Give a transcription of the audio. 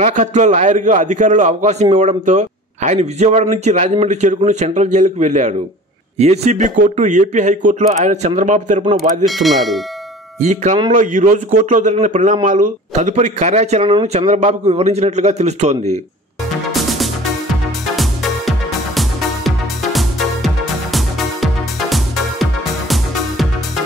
ములాఖత్లో లాయర్గా అధికారులు అవకాశం ఇవ్వడంతో ఆయన విజయవాడ నుంచి రాజమండ్రి చేరుకుని సెంట్రల్ జైలుకు వెళ్లారు. ACB court, AP హైకోర్టులో ఆయన చంద్రబాబు తరపున వాదిస్తున్నారు. ఈ క్రమంలో ఈ రోజు కోర్టులో జరిగిన పరిణామాలు, తదుపరి కార్యాచరణను చంద్రబాబుకు వివరించినట్లుగా తెలుస్తోంది.